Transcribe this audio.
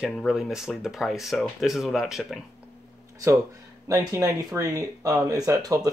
Can really mislead the price. So this is without shipping. So 1993 is at 12 to